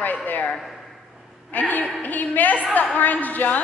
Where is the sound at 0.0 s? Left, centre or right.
Left.